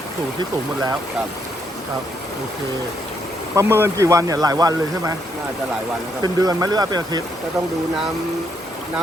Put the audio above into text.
สู่ที่สูงหมดแล้ว ครับ ครับ โอเค ประเมินกี่วันเนี่ยหลายวันเลยใช่ไหม น่าจะหลายวันนะครับ เป็นเดือนไหมหรือว่าเป็นอาทิตย์ ก็ต้องดูน้ำ